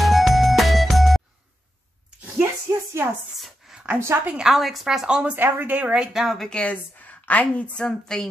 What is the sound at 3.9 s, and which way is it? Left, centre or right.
Speech, right.